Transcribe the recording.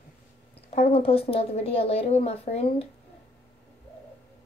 Probably gonna post another video later with my friend.